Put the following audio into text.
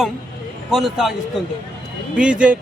కొనసాగిస్తుంది. బీజేపీ.